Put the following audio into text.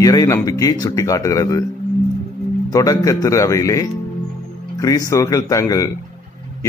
இறை நம்பிக்கையை சுட்டிக்காட்டுகிறது. தொடக்க திரு அவையிலே கிறிஸ்தவர்கள் தங்கள்